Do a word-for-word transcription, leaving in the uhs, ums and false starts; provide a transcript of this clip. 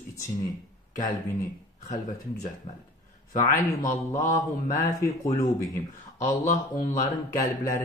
İçini, qəlbini, xəlvətini düzəltməlidir. Fəalimallahu mə fi qulubihim. Allah onların qəlblərində